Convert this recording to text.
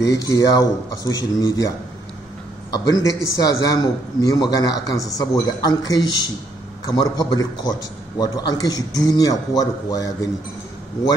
Yake yawo a social media, abinda isa za mu yi magana a kansa saboda an kai shi kamar public court, wato an kai shi duniya, kowa da kowa ya gani.